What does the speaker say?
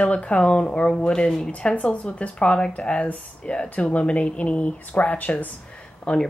Silicone or wooden utensils with this product as to eliminate any scratches on your